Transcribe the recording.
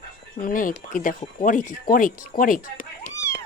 মানে কি দেখো, করে কি করে কি করে কি।